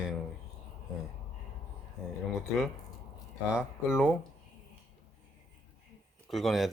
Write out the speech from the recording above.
예, 이런 것들 다 끌로 긁어내야.